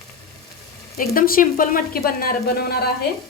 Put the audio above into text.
एकदम सिंपल मटकी बनवणार आहे.